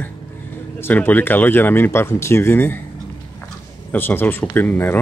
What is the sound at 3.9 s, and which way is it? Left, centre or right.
Speech, left.